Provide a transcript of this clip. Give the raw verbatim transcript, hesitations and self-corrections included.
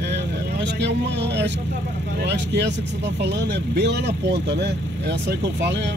É, eu acho que é uma. Acho, eu acho que essa que você está falando é bem lá na ponta, né? Essa aí que eu falo é.